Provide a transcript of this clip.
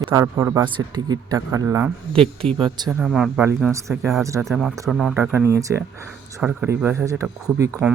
তারপর বাসের টিকিটটা কাটলাম। দেখতেই পাচ্ছেন আমার বালিগঞ্জ থেকে হাজরাতে মাত্র 9 টাকা নিয়েছে সরকারি বাসে, যেটা খুবই কম।